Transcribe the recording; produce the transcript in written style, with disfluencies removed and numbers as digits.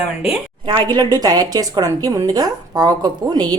అండి. రాగి లడ్డు తయారు చేసుకోవడానికి ముందుగా పావు కప్పు నెయ్యి.